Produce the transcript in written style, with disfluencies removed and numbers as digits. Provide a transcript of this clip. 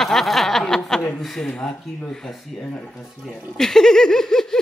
Ke ufa le lusi le ngā kilo e tasi ae na o le tasi le.